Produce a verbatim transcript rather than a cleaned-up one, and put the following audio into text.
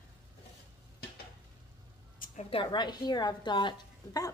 I've got right here, I've got about